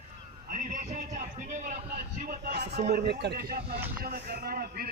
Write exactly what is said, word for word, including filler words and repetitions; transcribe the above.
आणि देशाच्या सीमेवर आपला जीव असं समोरून एक काढ की. देशाचं रक्षण करणारा वीर.